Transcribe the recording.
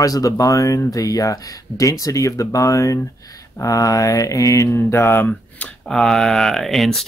Of the bone, the density of the bone, and